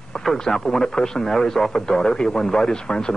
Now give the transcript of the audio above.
For example, when a person marries off a daughter, he will invite his friends and